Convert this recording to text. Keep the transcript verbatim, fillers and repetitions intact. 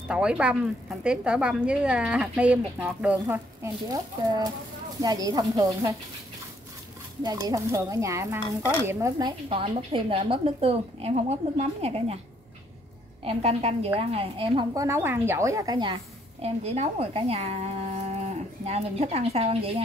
Tỏi băm, hành tím tỏi băm với hạt nêm, bột ngọt, đường thôi. Em chỉ ướp uh, gia vị thông thường thôi. Gia vị thông thường ở nhà em ăn có gì em ướp đấy. Còn em ướp thêm là em ướp nước tương, em không ướp nước mắm nha cả nhà. Em canh canh vừa ăn rồi, em không có nấu ăn giỏi á cả nhà. Em chỉ nấu rồi cả nhà nhà mình thích ăn sao ăn vậy nha.